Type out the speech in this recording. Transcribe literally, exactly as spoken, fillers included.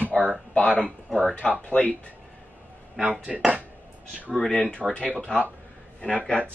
our bottom or our top plate, mount it, screw it into our tabletop, and I've got